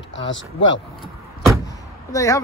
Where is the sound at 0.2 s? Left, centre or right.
Left.